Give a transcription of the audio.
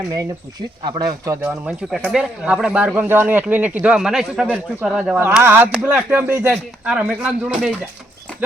મેં એને પૂછ્યું આપણે ચો જવાનું, મને શું કે ખબર? આપણે બાર ગામ જવાનું એટલું એને કીધું. મને શું ખબર શું કરવા જવાનું? હા, તું પેલા એક્ટિવા બેસી જાય, આ રમેકડા જોડે બેસી જાય.